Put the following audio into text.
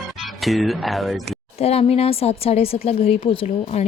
2 hours. तर आम्ही ना 7-7:30ला घरी पोचलो आणि.